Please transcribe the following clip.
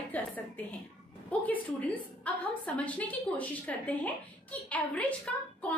कर सकते हैं। ओके स्टूडेंट्स, अब हम समझने की कोशिश करते हैं कि एवरेज का